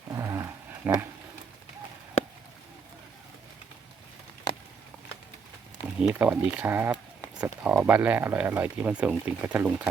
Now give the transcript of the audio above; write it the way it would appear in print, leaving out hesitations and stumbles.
นะ วันนี้สวัสดีครับสตอบ้านแร่อร่อยๆที่บ้านสวนติ่งพัทลุงครับ